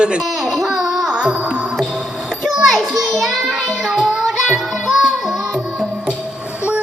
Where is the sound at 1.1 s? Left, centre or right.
Right.